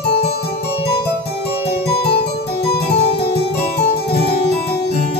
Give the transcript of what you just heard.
(no speech)